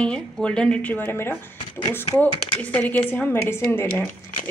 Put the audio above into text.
है, golden retriever है मेरा, तो उसको इस तरीके से हम मेडिसिन दे रहे हैं।